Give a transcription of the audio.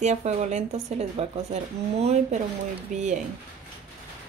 Y a fuego lento se les va a cocer muy pero muy bien.